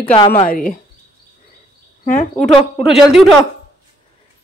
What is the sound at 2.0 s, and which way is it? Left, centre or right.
Speech, left.